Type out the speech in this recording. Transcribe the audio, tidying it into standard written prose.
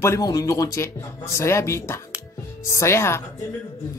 Balimaw ni ɲɔgɔn cɛ, saya b'i ta, saya.